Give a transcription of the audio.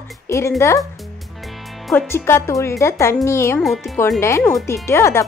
இருந்த கொச்சிக்காய் தூளிட தண்ணியையும் ஊற்றி கொண்டேன். ஊற்றிட்டு அதை.